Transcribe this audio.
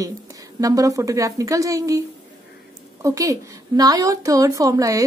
Number of photograph निकल जाएंगी। Okay, now your third formula.